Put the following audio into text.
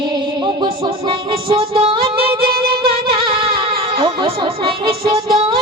ওগো শোনাই শুধু নিজের কথা, ওগো শোনাই শুধু।